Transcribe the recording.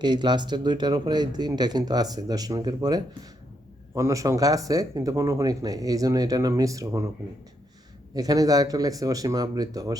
এই লাস্টের দুইটার উপরে এই তিনটা কিন্তু আছে, দশমিকের পরে অন্য সংখ্যা আছে কিন্তু পৌনঃপুনিক নাই, এই জন্য এটা নাম মিশ্র পৌনঃপুনিক। এখানে যে আরেকটা লেখছে অসীম আবৃত।